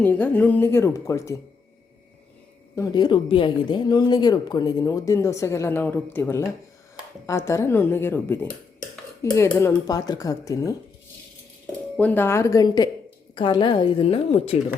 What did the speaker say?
ಈಗ ನುಣ್ಣಗೆ ರುಬ್ಕೊಳ್ತೀನಿ. ನೋಡಿ, ರುಬ್ಬಿ ಆಗಿದೆ. ನುಣ್ಣಗೆ ರುಬ್ಕೊಂಡಿದ್ದೀನಿ. ಉದ್ದಿನ ದೋಸೆಗೆಲ್ಲ ನಾವು ರುಬ್ತೀವಲ್ಲ, ಆ ಥರ ನುಣ್ಣಗೆ ರುಬ್ಬಿದ್ದೀನಿ. ಈಗ ಇದನ್ನೊಂದು ಪಾತ್ರಕ್ಕೆ ಹಾಕ್ತೀನಿ. ಒಂದು 6 ಗಂಟೆ ಕಾಲ ಇದನ್ನು ಮುಚ್ಚಿಡುವ.